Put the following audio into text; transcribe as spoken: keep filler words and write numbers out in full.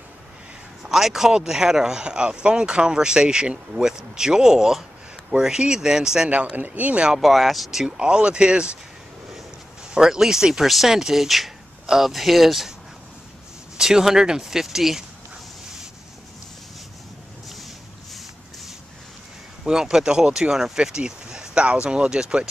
I called, had a, a phone conversation with Joel, where he then sent out an email blast to all of his, or at least a percentage of his two hundred fifty, we won't put the whole two hundred fifty thousand, we'll just put